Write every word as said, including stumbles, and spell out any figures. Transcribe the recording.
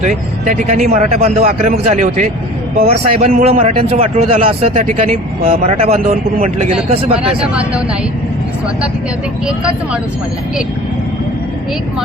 त्या ठिकाणी मराठा बांधव आक्रमक झाले होते. पवार साहेबांमुळे मराठ्यांचं वाटोळं झालं असं त्या ठिकाणी अ, मराठा बांधवांकडून म्हटलं गेलं. कसं बघताय? मराठा बांधव नाही, मी स्वतः तिथे होते. एकच माणूस म्हणला, एक एक.